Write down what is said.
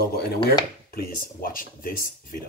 Don't go anywhere. Please watch this video.